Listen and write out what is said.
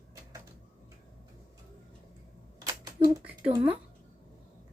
이렇게 꼈나?